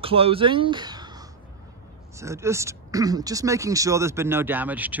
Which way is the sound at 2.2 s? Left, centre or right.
Centre.